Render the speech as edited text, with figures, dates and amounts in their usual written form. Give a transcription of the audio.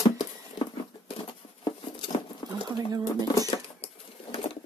I'm having a rummage.